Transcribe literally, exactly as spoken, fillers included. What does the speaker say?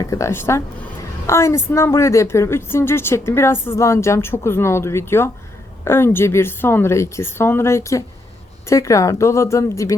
Arkadaşlar. Aynısından buraya da yapıyorum. üç zincir çektim. Biraz hızlanacağım. Çok uzun oldu video. Önce bir, sonra iki, sonra iki. Tekrar doladım. Dibine.